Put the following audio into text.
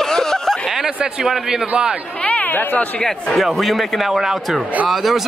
Anna said she wanted to be in the vlog. Hey. That's all she gets. Yo, who you making that one out to? There was